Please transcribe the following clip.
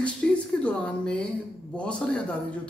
60s के दौरान में बहुत सारे अदारे जो।